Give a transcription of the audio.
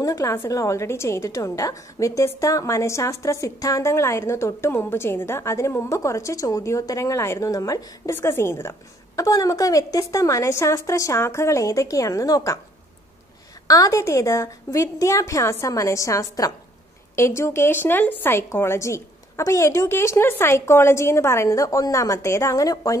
ക്ലാസ്സുകൾ ഓൾറെഡി ചെയ്തിട്ടുണ്ട്. വ്യത്യസ്ത മനഃശാസ്ത്ര സിദ്ധാന്തങ്ങളായിരുന്നു തൊട്ടു മുമ്പ് ചെയ്തത്. അതിനു മുമ്പ് കുറച്ച് ചോദ്യോത്തരങ്ങളായിരുന്നു നമ്മൾ ഡിസ്കസ് ചെയ്തത്. അപ്പോൾ നമുക്ക് വ്യത്യസ്ത മനഃശാസ്ത്ര ശാഖകൾ ഏതൊക്കെയാണെന്ന് നോക്കാം. ആദ്യത്തേത് വിദ്യാഭ്യാസ മനഃശാസ്ത്രം, എഡ്യൂക്കേഷണൽ സൈക്കോളജി. അപ്പൊ എഡ്യൂക്കേഷണൽ സൈക്കോളജി എന്ന് പറയുന്നത് ഒന്നാമത്തേത്. അങ്ങനെ